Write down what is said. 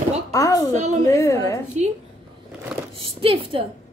Alle Ik zal hem even kleuren. laten zien. Stiften.